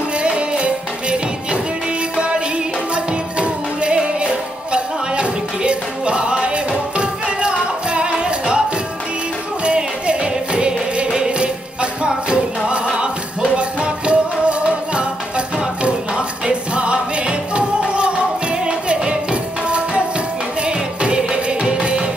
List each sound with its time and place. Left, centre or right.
0.2 s music: right
9.7 s music: right